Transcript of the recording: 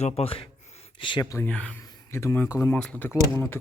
Запах зчеплення. Я думаю, коли масло текло, воно текло.